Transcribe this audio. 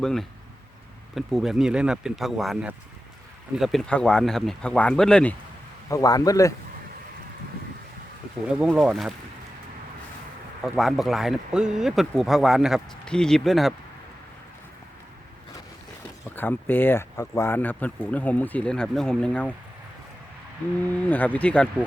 เบิ่งนี่ เพิ่นปลูกแบบนี้เลยนะเป็นผักหวานนะครับ อันนี้ก็เป็นผักหวานนะครับนี่ผักหวานเบิดเลยนี่ ผักหวานเบิดเลย เพิ่นปลูกในวงล้อนะครับ ผักหวานบักหลายนะปื๊ดเพิ่นปลูกผักหวานนะครับ ที่หยิบเลยนะครับ มะขามเปรผักหวานนะครับเพิ่นปลูกในโฮมบางทีเลยนะครับในโฮมในเงา นะครับ วิธีการปลูก